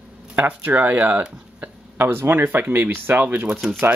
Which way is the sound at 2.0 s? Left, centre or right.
Right.